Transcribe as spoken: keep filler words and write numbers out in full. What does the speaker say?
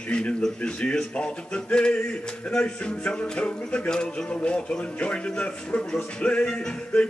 In the busiest part of the day, and I soon felt at home with the girls in the water and joined in their frivolous play. They